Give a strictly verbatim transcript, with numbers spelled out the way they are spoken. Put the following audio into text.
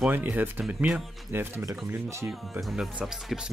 Freuen. Ihr helft damit mir, ihr helft damit der Community und bei hundert Subs gibt es